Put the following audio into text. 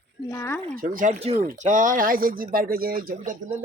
না। ছবি ছাড়ছু? ছাড়, হাই, সে জিভ বার করেছে, এই ছবিটা তুলে।